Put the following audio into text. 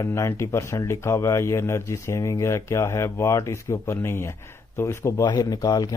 90% लिखा हुआ है, ये एनर्जी सेविंग है, क्या है, वाट इसके ऊपर नहीं है। तो इसको बाहर निकाल के।